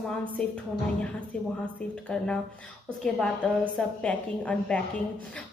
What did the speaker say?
सामान शिफ्ट होना, यहाँ से वहाँ शिफ्ट करना, उसके बाद सब पैकिंग अनपैकिंग।